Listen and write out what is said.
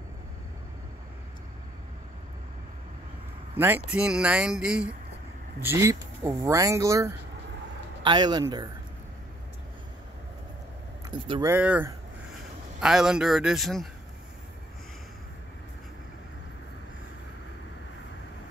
1990 Jeep Wrangler Islander. It's the rare Islander edition.